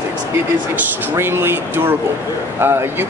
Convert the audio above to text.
It is extremely durable. You